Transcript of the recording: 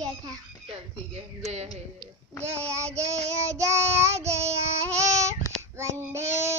था। चल ठीक है, जय हे जय जय जय जय जय हे, वंदे।